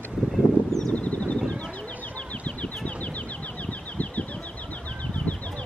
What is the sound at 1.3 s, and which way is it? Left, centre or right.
Bird, left.